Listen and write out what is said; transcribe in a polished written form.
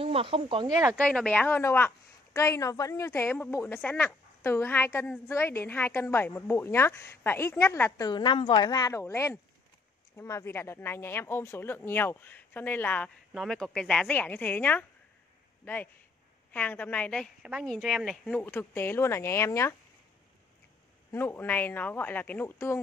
Nhưng mà không có nghĩa là cây nó bé hơn đâu ạ. Cây nó vẫn như thế, một bụi nó sẽ nặng từ 2,5 cân đến 2,7 cân một bụi nhá. Và ít nhất là từ 5 vòi hoa đổ lên. Nhưng mà vì là đợt này nhà em ôm số lượng nhiều cho nên là nó mới có cái giá rẻ như thế nhá. Đây, hàng tầm này đây, các bác nhìn cho em này, nụ thực tế luôn ở nhà em nhá. Nụ này nó gọi là cái nụ tương.